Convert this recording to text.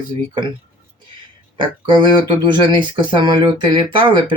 З вікон. Так коли ото дуже низько самольоти літали,